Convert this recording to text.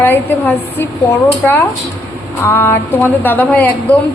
কড়াইতে ভাজছি পরোটা, আর তোমাদের দাদাভাই একদম